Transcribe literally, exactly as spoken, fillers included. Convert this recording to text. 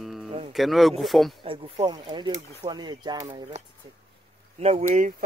Kɛno egu fam. Egu fam, ɛno deɛ egu fam na yɛgyaa no, yɛbɛtete. Na wei.